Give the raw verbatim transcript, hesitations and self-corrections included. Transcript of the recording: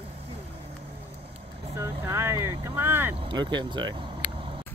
So tired. Come on. Okay, I'm sorry.